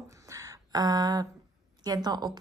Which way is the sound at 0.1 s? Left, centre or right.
Centre.